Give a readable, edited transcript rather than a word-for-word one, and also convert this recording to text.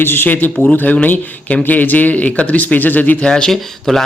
છે તે પૂરું થયું નહીં, કેમ કે એ જે 31 પેજ જ હજી થયા છે, તો.